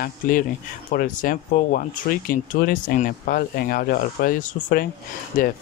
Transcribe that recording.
Clearing. For example, one tree in tourists in Nepal and area already suffering the